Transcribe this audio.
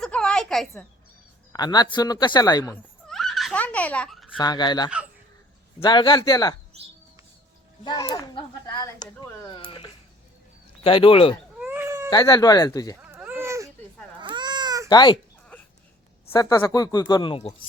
कवा ऐकायचं? आणि नाचून कशाला आहे मग? सांगायला. सांगायला जाळ घाल त्याला. काय डोळं, काय झालं डोळ्याला तुझ्या? काय सर तसा कुय कुय करू नको.